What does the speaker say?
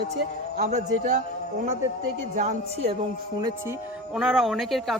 হয়েছে। আমরা যেটা ওনাদের থেকে জানছি এবং শুনেছি, ওনারা অনেকের কাছ।